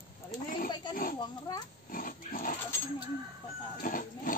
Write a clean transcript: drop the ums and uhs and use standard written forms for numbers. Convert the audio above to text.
Ay, ka ni wang ra.